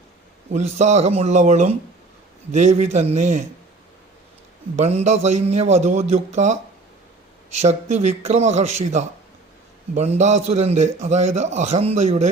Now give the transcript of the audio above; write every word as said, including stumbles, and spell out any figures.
ഉത്സാഹമുള്ളവളും ദേവി തന്നെ. ഭണ്ഡസൈന്യവധോദ്യുക്ത ശക്തി വിക്രമഹർഷിത, ഭണ്ഡാസുരന്റെ, അതായത് അഹന്തയുടെ.